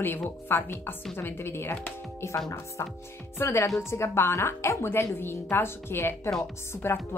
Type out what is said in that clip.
Volevo farvi assolutamente vedere e fare un'asta. Sono della Dolce Gabbana, è un modello vintage che è però super attuale.